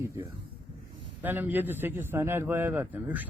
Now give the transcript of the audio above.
Gidiyor. Benim 7-8 tane elbaya verdim. 3